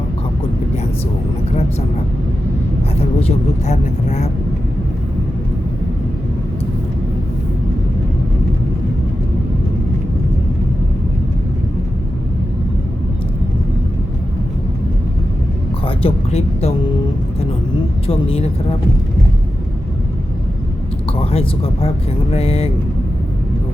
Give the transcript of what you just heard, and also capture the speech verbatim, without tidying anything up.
ขอบคุณเป็นอย่างสูงนะครับสำหรับ ท่านผู้ชมทุกท่านนะครับ ขอจบคลิปตรงถนนช่วงนี้นะครับ ขอให้สุขภาพแข็งแรง